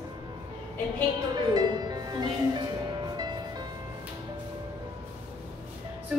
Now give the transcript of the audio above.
And paint the room blue today. So